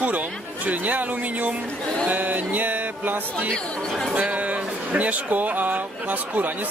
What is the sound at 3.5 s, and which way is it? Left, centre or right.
Speech, centre.